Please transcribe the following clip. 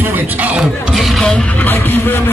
Points. Uh-oh. Here you go. Might be warm.